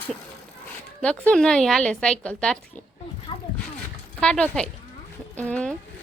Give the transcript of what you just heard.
દક્ષુ નહીં હાલે સાયકલ તારથી, ખાડો થાય. હમ.